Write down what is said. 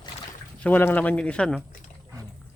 So walang laman yung isa, no?